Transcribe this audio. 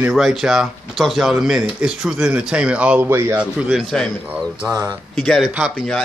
Right, y'all. We'll talk to y'all in a minute. It's Truth Entertainment all the way, y'all. Truth Entertainment. All the time. He got it popping, y'all.